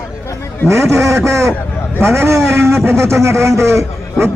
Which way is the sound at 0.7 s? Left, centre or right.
Right.